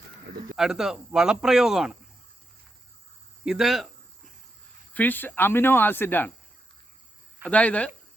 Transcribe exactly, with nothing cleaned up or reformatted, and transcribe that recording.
അടുത്ത വളപ്രയോഗമാണ്. ഇത് fish amino ആസിഡാണ്. അതായത്.